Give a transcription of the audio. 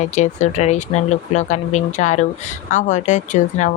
చేస్తూ ట్రెడిషనల్ లుక్లో కనిపించారు. ఆ ఫొటోస్ చూసిన.